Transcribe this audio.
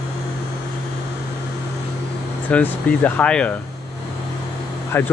Turn speed higher.